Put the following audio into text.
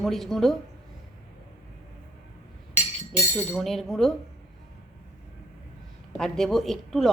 মরিচ গুঁড়ো, একটু ধনের গুঁড়ো, আর দেবো একটু।